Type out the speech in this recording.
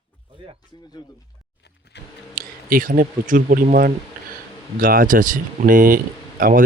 এখানে প্রচুর পরিমাণ গাছ আছে, মানে আমাদের।